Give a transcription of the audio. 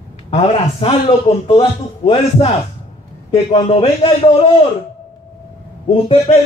Abrazarlo con todas tus fuerzas. Que cuando venga el dolor, usted